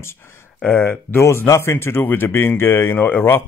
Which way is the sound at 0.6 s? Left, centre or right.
Left.